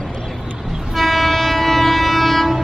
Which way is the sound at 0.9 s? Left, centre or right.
Centre.